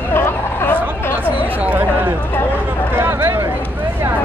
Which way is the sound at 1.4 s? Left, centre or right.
Right.